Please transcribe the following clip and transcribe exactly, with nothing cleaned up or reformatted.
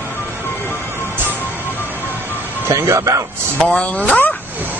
Kanga bounce. Boing.